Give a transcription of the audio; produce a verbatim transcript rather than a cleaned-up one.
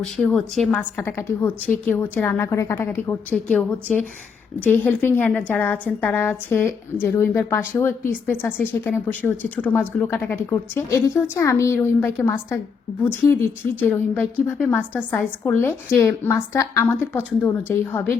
বসে হচ্ছে মাছ কাটাকাটি হচ্ছে, কেউ হচ্ছে রান্নাঘরে কাটাকাটি করছে, কেউ হচ্ছে যে হেল্পিং হ্যান্ড যারা আছেন তারা আছে, যে রহিম ভাইয়ের পাশেও একটি স্পেস আছে, সেখানে বসে হচ্ছে ছোট মাছগুলো কাটাকাটি করছে। এদিকে হচ্ছে আমি রহিম ভাইকে মাছটা বুঝিয়ে দিচ্ছি যে রহিম ভাই কিভাবে মাছটা সাইজ করলে যে মাছটা আমাদের পছন্দ অনুযায়ী হবে।